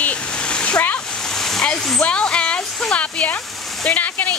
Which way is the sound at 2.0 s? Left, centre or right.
Left.